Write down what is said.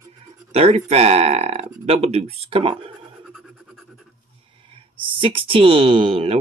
35. Double deuce. Come on. 16. No.